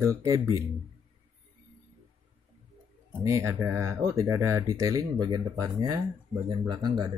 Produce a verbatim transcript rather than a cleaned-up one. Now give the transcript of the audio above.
Cabin. Ini ada, oh tidak ada detailing bagian depannya, bagian belakang nggak ada.